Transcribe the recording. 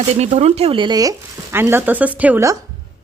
ते मी भरून ठेवलेलं आहे, आणलं तसंच ठेवलं.